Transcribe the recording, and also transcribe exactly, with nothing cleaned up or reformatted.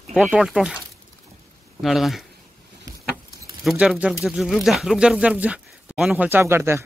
तोड़ तोड़ तोड़ गाड़। रुक जा रुक जा रुक जा रुक जा रुक जा रुक जा रुक जा। कौन खोल चाप करता है।